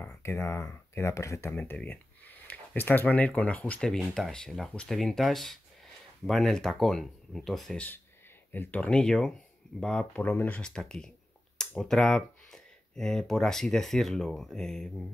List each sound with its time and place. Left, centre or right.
0.2 s speech: left
1.5 s speech: centre
3.9 s speech: centre
8.5 s speech: left; by 10.0 s centre
10.2 s speech: left
10.6 s speech: centre